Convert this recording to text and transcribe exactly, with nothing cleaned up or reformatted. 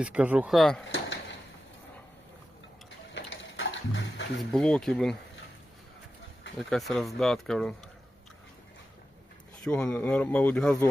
Якісь кожуха. Якісь блоки, блин. Якась роздатка, блин. З чого, мабуть, газон.